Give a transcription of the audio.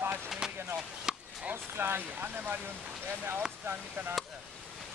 Paar Schläge noch. Ausklang, Annemarie und Erne Ausklang miteinander.